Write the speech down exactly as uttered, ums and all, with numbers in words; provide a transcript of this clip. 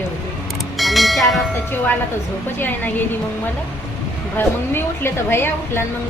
होते. आणि चार वाजता चिव आला तर झोपच यायना गेली. मग मला भ- मग मी उठले तर भैया उठला आणि मग.